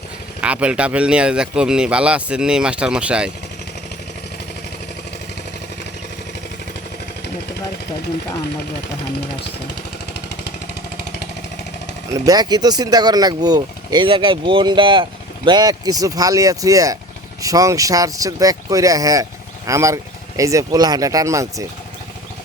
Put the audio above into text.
Apple টাপেল নিয়ে যা কমনি, ভালো আছেন নি মাস্টার মশাই? এটা তো বাড়িতে একদিন কাউন লাগবো, তো হানি বাড়ছে। মানে ব্যাগই তো চিন্তা করে রাখবো, এই জায়গায় বোনটা ব্যাগ কিছু ফালিয়া থুইয়া সংসার দেখ কইরা, হ্যাঁ আমার এই যে পোলাহানটা টান মানছে।